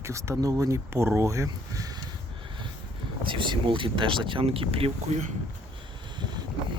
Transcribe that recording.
Встановлені пороги. Ці всі молті теж затягнуті плівкою.